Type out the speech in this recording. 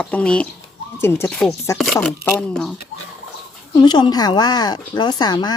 ตรงนี้จิ๋มจะปลูกสัก2ต้นเนาะ คุณผู้ชมถามว่าเราสามารถ